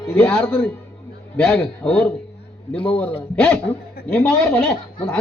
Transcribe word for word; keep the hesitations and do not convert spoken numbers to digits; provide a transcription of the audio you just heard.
ಇದು ಯಾರ್ದ್ರಿ? ಬ್ಯಾಗ್ ಅವ್ರದ್ದು. ನಿಮ್ಮವ್ರದ? ಏ, ನಿಮ್ಮ ಅವ್ರದಲ್ಲ.